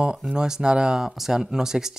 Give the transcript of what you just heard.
No es nada, o sea, no se